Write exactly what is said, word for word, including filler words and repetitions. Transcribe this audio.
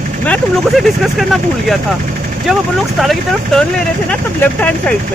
मैं तुम लोगों से डिस्कस करना भूल गया था, जब अपन लोग सतारा की तरफ टर्न ले रहे थे ना, तब left hand side पे।